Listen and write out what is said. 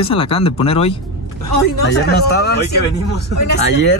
Esa la acaban de poner hoy. Ay, no, ayer no estaba. Hoy que venimos. Ayer.